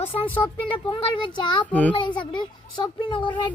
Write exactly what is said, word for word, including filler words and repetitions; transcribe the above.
சொப்பின பொங்கல் வச்சா பொங்கல் சாப்பிடு. சொப்பின ஒரு.